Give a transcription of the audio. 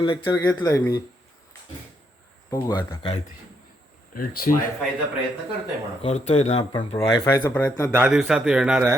Lecture घेतलंय मी. बघू आता काय ते. Let's see. वायफायचा प्रयत्न करतोय म्हणून. करतोय ना आपण वायफायचा प्रयत्न. 10 दिवसात येणार आहे.